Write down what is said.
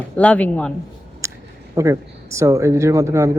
Loving one. Okay, so এই ভিডিওর মাধ্যমে আমি।